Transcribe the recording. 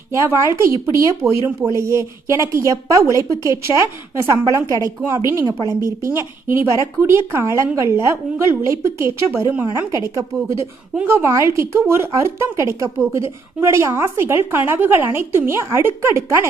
என் வாழ்க்கை இப்படியே போயிரும் போலையே, எனக்கு எப்போ உழைப்புக்கேற்ற சம்பளம் கிடைக்கும் அப்படின்னு நீங்கள் புலம்பியிருப்பீங்க. இனி வரக்கூடிய காலங்களில் உங்கள் உழைப்புக்கேற்ற வருமானம் கிடைக்க போகுது. உங்கள் வாழ்க்கைக்கு ஒரு அர்த்தம் கிடைக்க போகுது. உங்களுடைய ஆசைகள், கனவுகள் அனைத்துமே அடுக்கடுக்காக.